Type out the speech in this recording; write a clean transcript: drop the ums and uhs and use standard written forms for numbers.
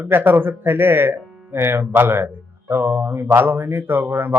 ব্যথার ওষুধ খাইলে ভালো হয়ে যাবে। তো আমি ভালো হয়নি, তো।